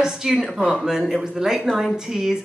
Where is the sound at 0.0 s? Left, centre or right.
Centre.